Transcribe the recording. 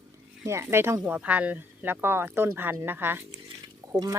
เนี่ยได้ทั้งหัวพันธุ์แล้วก็ต้นพันธุ์นะคะ คุ้ม